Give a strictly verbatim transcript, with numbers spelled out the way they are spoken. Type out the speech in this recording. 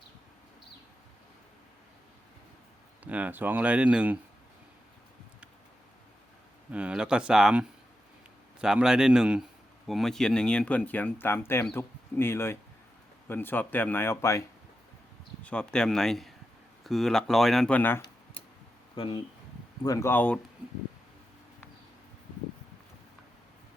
อ่าสองอะไรได้หนึ่ง อ่าแล้วก็สาม สามอะไรได้หนึ่งผมมาเขียนอย่างเงี้ยเพื่อนเขียนตามแต้มทุกนี่เลย เพื่อนชอบแต้มไหนเอาไป ชอบแต้มไหน คือหลักร้อยนั้นเพื่อนนะ เพื่อนเพื่อนก็เอา